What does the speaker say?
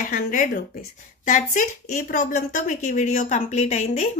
500 rupees. That's it. ఈ ప్రాబ్లంతో మీకు ఈ వీడియో కంప్లీట్ అయింది.